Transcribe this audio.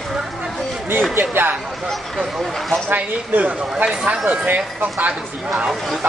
มีอยู่7อย่าง ของไทยนี้1ถ้าเป็นช้างเผือกแท้ต้องตาเป็นสีขาวหรือ